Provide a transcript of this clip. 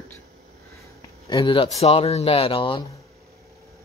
Ended up soldering that on.